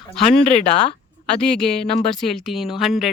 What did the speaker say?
100ಆ? ಅದು ಹೇಗೆ ನಂಬರ್ಸ್ ಹೇಳ್ತೀನಿ ನೀನು? 100.